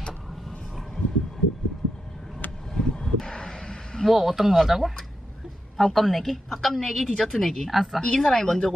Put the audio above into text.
뭐 어떤 거 하자고? 밥값 내기? 밥값 내기, 디저트 내기. 알았어. 이긴 사람이 먼저.